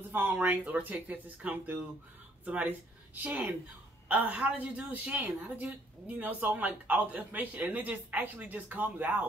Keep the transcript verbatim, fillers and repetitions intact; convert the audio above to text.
The phone rings or text messages come through. Somebody's, Shan, uh, how did you do, Shan? How did you, you know, so I'm like, all the information, and it just actually just comes out.